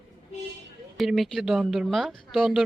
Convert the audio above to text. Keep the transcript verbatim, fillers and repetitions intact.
İrmikli dondurma. Dondurma.